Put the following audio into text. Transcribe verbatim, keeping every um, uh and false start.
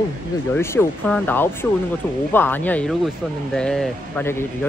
이거 열 시에 오픈하는데 아홉 시에 오는 거 좀 오버 아니야 이러고 있었는데, 만약에.